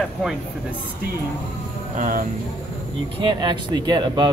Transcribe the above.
That point for the steam, you can't actually get above.